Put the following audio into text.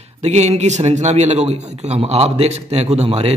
देखिए इनकी संरचना भी अलग होगी, क्योंकि हम आप देख सकते हैं खुद हमारे।